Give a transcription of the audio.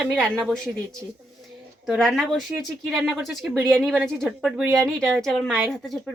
আমি রান্না বসিয়ে দিয়েছি। তো রান্না বসিয়েছি, কি রান্না করছি আজকে? বিরিয়ানি বানাচ্ছি, ঝটপট বিরিয়ানি। এটা হচ্ছে আমার মায়ের হাতে ঝটপট।